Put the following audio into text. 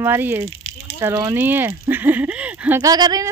हमारी ये सलोनी है। क्या कर रही है?